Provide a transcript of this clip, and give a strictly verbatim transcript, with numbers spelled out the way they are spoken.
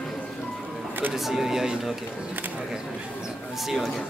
Good to see you here in Tokyo. Okay, I'll see you again.